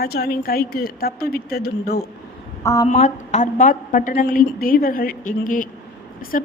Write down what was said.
ராஜாவின் கைக்குத் தப்புவித்ததுண்டோ? ஆமாத், அர்பாத் பட்டணங்களின் தேவர்கள் எங்கே?